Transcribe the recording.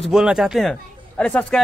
कुछ बोलना चाहते हैं? अरे सब्सक्राइब।